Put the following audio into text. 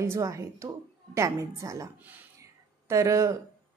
जो आहे तो डॅमेज झाला. तर.